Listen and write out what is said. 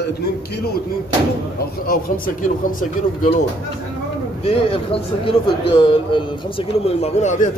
2 كيلو و2 كيلو أو 5 كيلو 5 كيلو في جالون. دي ال 5 كيلو في ال 5 كيلو من المعجون العادية.